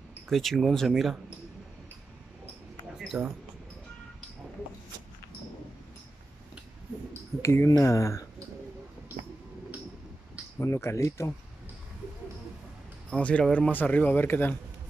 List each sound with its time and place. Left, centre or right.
0.3 s speech: centre
3.1 s speech: centre
7.4 s speech: left
10.6 s speech: left
13.1 s speech: centre; by 14.5 s left